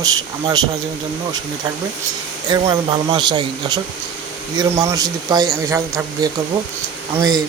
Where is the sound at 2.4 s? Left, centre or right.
Centre.